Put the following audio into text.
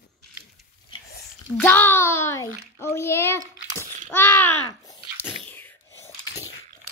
Die! Oh yeah? Ah!